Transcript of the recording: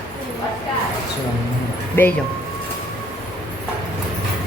બે જાઓ.